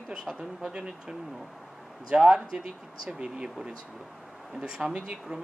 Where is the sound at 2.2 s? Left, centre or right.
Centre.